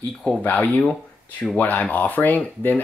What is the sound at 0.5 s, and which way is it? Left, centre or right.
Speech, left.